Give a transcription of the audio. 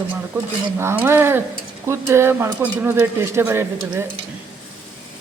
ಮಾಡ್ಕೊಂಡು ತಿನ್ನೋದು, ನಾವೇ ಖುದ್ದು ಮಾಡ್ಕೊಂಡು ತಿನ್ನೋದು ಟೇಸ್ಟೇ ಬೇರೆ ಇರ್ತೈತೆ ಅದು.